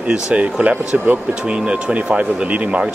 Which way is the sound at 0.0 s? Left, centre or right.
Right.